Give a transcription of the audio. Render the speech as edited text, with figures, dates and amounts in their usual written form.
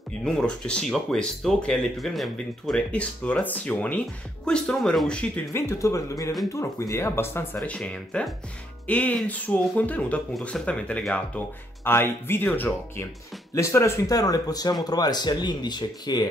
Il numero successivo a questo, che è Le più grandi avventure esplorazioni. Questo numero è uscito il 20 ottobre del 2021, quindi è abbastanza recente, e il suo contenuto è appunto strettamente legato ai videogiochi. Le storie al suo interno le possiamo trovare sia all'indice che